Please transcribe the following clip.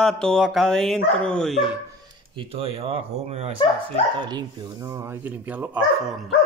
Todo acá adentro y todo ahí abajo. Me va a decir así, está limpio. No, hay que limpiarlo a fondo.